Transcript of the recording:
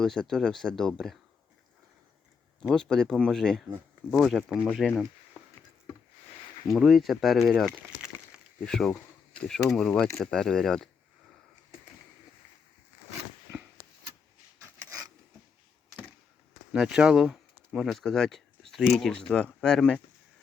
Теж все добре. Господи, поможи. Боже, поможи нам. Мурується перший ряд. Пішов. Пішов муруватися перший ряд. Начало, можна сказати, строительства ферми.